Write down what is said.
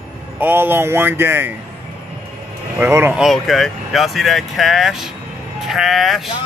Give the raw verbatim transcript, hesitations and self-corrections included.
All on one game. Wait, hold on. Oh, okay. Y'all see that cash? Cash.